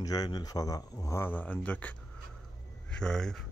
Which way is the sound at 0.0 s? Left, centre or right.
Left.